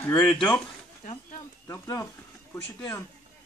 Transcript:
You ready to dump? Dump, dump. Dump, dump. Push it down.